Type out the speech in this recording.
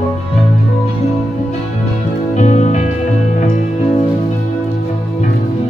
(no speech)